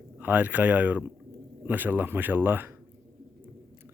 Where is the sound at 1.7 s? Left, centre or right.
Right.